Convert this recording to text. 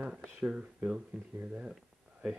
Not sure if Bill can hear that. I